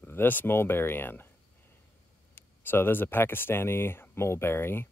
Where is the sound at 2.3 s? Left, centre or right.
Left.